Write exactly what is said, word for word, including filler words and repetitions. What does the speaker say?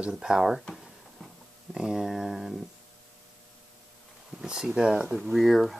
Of the power, and you can see the, the rear.